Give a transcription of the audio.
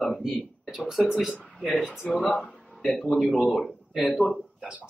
ために直接必要な投入労働量といたします。